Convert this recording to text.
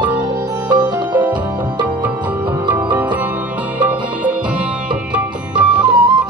(no speech)